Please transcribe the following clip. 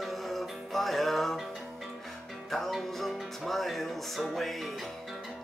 Fire 1,000 miles away.